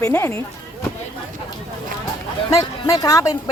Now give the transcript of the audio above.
ไปแน่นี่ แม่ค้าเป็น